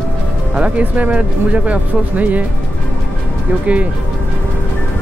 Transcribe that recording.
हालांकि इसमें मुझे कोई अफसोस नहीं है, क्योंकि।